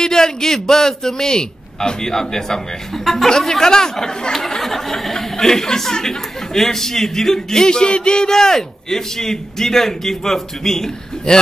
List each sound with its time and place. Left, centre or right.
0.0 s a man's voice: left
8.3 s speech: centre